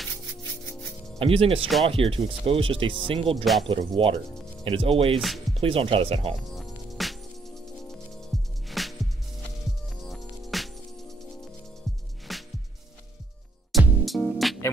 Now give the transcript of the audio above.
I'm using a straw here to expose just a single droplet of water. And as always, please don't try this at home. And